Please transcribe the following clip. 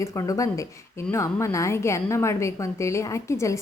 ತೆಗೆದುಕೊಂಡು ಬಂದೆ. ಇನ್ನು ಅಮ್ಮ ನಾಯಿಗೆ ಅನ್ನ ಮಾಡಬೇಕು ಅಂತೇಳಿ ಅಕ್ಕಿ.